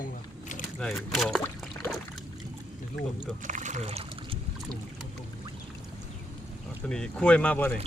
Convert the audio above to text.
ได้พอ ต้มตัวเออ เอาตัวนี้คุ้ยมาบ่นี่